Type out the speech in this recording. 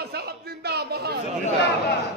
साहब जिंदाबाद।